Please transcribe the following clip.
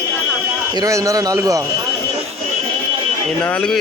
25.5 నాలుగు. ఈ నాలుగు.